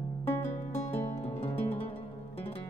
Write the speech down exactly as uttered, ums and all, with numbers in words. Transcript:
(no speech)